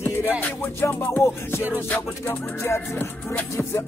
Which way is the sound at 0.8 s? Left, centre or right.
Left.